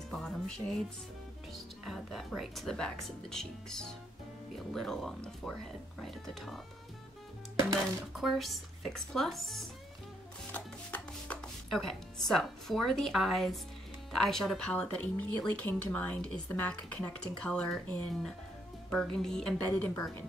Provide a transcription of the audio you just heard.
Bottom shades, just add that right to the backs of the cheeks. Be a little on the forehead right at the top. And then of course, Fix Plus. Okay, so for the eyes, the eyeshadow palette that immediately came to mind is the MAC Connecting Color in Burgundy, embedded in Burgundy.